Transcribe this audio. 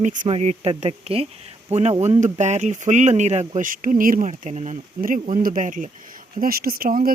Mix ಮಾಡಿ ಇಟ್ಟದ್ದಕ್ಕೆ ಪುನಃ ಒಂದು ಬ್ಯಾರ್ಲ್ ಫುಲ್ ನೀರಾಗುವಷ್ಟು ನೀರು ಮಾಡ್ತೇನೆ ನಾನು. ಅಂದರೆ ಒಂದು ಬ್ಯಾರ್ಲ್ ಅದಷ್ಟು ಸ್ಟ್ರಾಂಗ್.